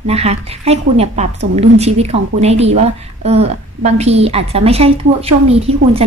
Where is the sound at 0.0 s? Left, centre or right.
Centre.